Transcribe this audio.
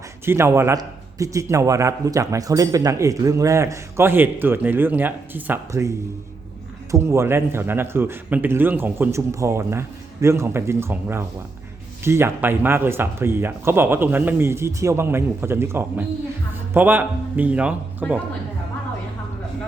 ที่นวรัตน์พี่จิ๊กนวรัตน์รู้จักไหมเขาเล่นเป็นนางเอกเรื่องแรก ก็เหตุเกิดในเรื่องเนี้ยที่สะพลี ทุ่งวัวแล่นแถวนั้นนะคือ มันเป็นเรื่องของคนชุมพรนะเรื่องของแผ่นดินของเราอะ พี่อยากไปมากเลยสะพลีอะเขาบอกว่าตรงนั้นมันมีที่เที่ยวบ้างไหมหนูพอจะนึกออกไหม มีค่ะ เพราะว่ามีเนาะเขาบอก มันก็เหมือนแต่ว่าเราอย่างเงี้ยค่ะมันแบบ